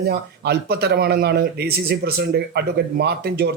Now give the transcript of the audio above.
അല്പത്തരമാണെന്നാണ് DCC president advocate Martin George.